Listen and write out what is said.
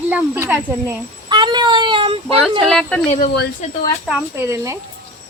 ঠিক আছে নে। আমি ওই বড় ছেলে একটা নেবে বলছে, তো একটা আম পেরে নে।